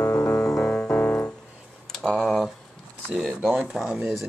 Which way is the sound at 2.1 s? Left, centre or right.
Left.